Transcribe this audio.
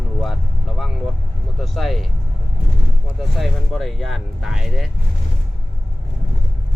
รวจระวังรถมอเตอร์ไซค์ มอเตอร์ไซค์มันบ่ได้ย่านตายเด้